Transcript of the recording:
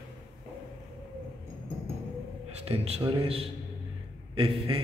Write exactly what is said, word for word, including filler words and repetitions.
Ascensores F.